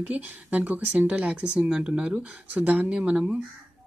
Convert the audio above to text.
దానికి ఒక central axis ఉందంటున్నారు. సో దాన్నే మనము